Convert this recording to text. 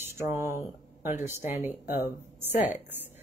Strong understanding of sex.